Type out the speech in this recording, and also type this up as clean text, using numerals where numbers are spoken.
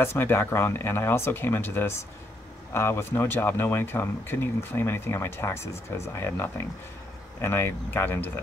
That's my background, and I also came into this with no job, no income, couldn't even claim anything on my taxes because I had nothing, and I got into this.